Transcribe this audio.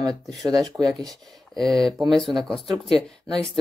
Mamy tutaj w środeczku jakieś pomysły na konstrukcję. No i z tyłu.